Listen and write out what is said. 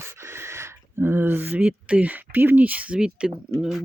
Звідти північ, звідти.